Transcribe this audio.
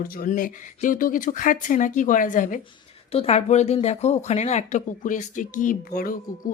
জন্যে, যেহেতু কিছু খাচ্ছে না, কি করা যাবে। তো তারপরের দিন দেখো ওখানে না একটা কুকুর এসছে, কি বড় কুকুর।